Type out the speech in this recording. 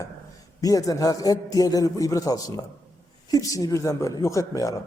Bir yerden helak et, diğerleri bu ibret alsınlar. Hepsini birden böyle yok etme ya Rabbi.